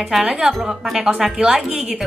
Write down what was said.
Celana aja, nggak perlu pakai kaos kaki lagi gitu.